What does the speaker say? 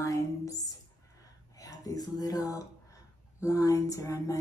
Lines. I have these little lines around my